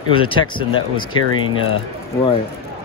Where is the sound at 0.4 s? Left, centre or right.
Centre.